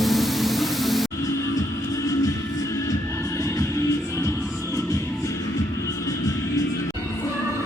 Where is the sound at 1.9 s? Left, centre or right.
Left.